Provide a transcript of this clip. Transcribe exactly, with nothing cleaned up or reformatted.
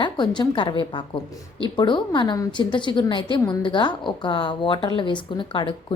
కొంచెం కరివేపాకు. ఇప్పుడు మనం చింత చిగురునైతే ముందుగా ఒక వాటర్లో వేసుకుని కడుక్కుని.